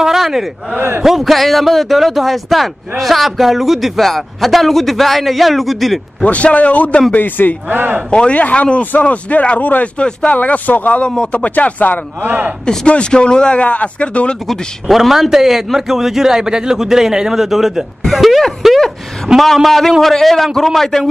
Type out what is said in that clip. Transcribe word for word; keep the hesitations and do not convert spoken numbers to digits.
Horaan idhi, hubka ciidamada dawladdu haystaan shacabka ha lagu difaaco, haddaan lagu difaacayna yaan lagu dilin. War shalay oo u dambaysay hooyo xanuunsanoo siddeed carruur haysto isbitaal laga soo qaado mootobajaaj saaran isgoyska howlwadaagaa askar dawladdu ku dishay. War maanta ay ahayd marka wadajir ay bajaajla ku dilayeen ciidamada dawladda. Maahmaadin hore eedan kurumaytan.